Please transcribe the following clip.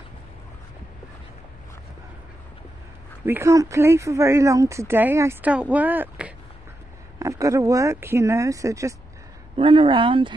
We can't play for very long today. I start work. I've got to work, you know, so just run around.